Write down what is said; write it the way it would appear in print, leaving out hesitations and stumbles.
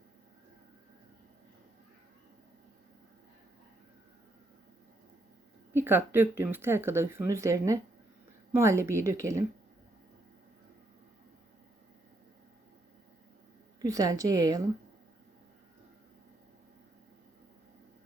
Bir kat döktüğümüz tel kadayıfın üzerine muhallebiyi dökelim. Güzelce yayalım.